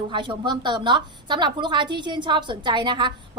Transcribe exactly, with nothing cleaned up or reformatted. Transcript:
ดูพาชมเพิ่มเติมเนาะสำหรับคุณลูกค้าที่ชื่นชอบสนใจนะคะ